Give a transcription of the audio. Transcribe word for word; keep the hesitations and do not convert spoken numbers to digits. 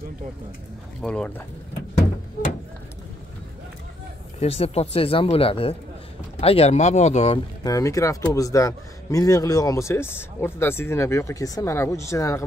Bo'laverdi. Persep tortsangiz ham bo'ladi. Agar mabodo mikroavtobusdan minivan qiladigan bo'lsangiz, o'rtadan sidina bu yoqqa kelsa, mana bu jichadan.